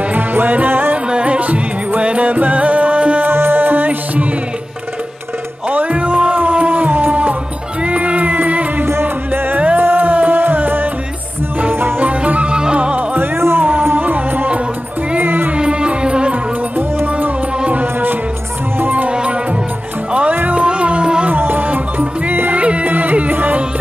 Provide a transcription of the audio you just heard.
وأنا ماشي وأنا ماشي، عيون فيها الليالي السود، عيون فيها الرموش السود، عيون فيها.